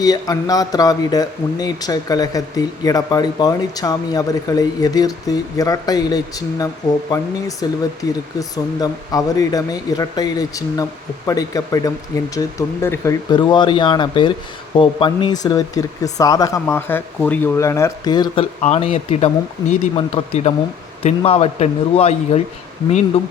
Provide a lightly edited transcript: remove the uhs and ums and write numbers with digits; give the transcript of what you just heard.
அண்ணா திராவிட முன்னேற்றக் கழகத்தில் எடப்பாடி பழனிசாமி அவர்களை எதிர்த்து இரட்டை இலை சின்னம் ஓ பன்னீர்செல்வத்திற்கு சொந்தம், அவரிடமே இரட்டை இலை சின்னம் ஒப்படைக்கப்படும் என்று தொண்டர்கள் பெருவாரியான பேர் ஓ பன்னீர்செல்வத்திற்கு சாதகமாக கூறியுள்ளனர். தேர்தல் ஆணையத்திடமும் நீதிமன்றத்திடமும் தென் மாவட்ட நிர்வாகிகள் மீண்டும்.